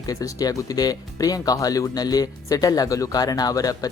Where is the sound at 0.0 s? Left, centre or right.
Left.